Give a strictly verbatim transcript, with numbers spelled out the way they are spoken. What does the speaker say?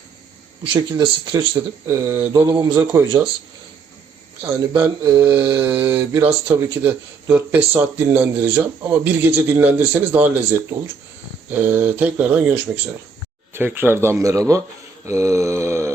Bu şekilde streçledim. E, dolabımıza koyacağız. Yani ben e, biraz tabii ki de dört beş saat dinlendireceğim. Ama bir gece dinlendirirseniz daha lezzetli olur. E, tekrardan görüşmek üzere. Tekrardan merhaba. E,